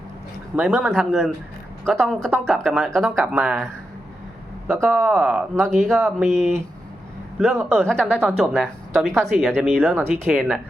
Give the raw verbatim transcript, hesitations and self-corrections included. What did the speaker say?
เมื่อเมื่อมันทำเงินก็ต้องก็ต้องกลับกันมาก็ต้องกลับมา แล้วก็นอกนี้ก็มี เรื่องเออถ้าจำได้ตอนจบนะจอห์นวิกภาคสี่อาจจะมีเรื่องตอนที่เคนน่ะ